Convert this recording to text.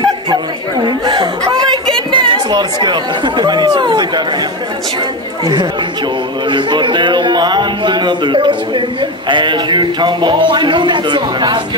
Oh my goodness! It's a lot of skill. My knees are really bad right now. Joy, but they'll find another toy as you tumble. Oh, I know that song.